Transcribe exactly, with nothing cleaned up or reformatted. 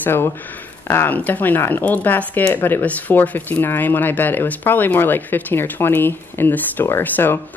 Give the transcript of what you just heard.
So um, definitely not an old basket, but it was four fifty-nine when I bet it was probably more like fifteen or twenty in the store. So.